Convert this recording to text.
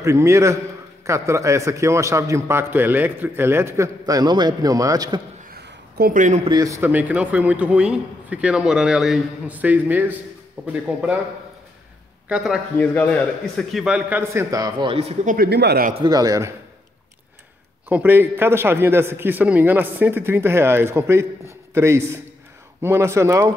Primeira, essa aqui é uma chave de impacto elétrica, tá? Não é pneumática. Comprei num preço também que não foi muito ruim. Fiquei namorando ela aí uns 6 meses para poder comprar. Catraquinhas, galera. Isso aqui vale cada centavo, ó. Isso aqui eu comprei bem barato, viu, galera? Comprei cada chavinha dessa aqui, se eu não me engano, a R$ 130. Comprei 3. Uma nacional.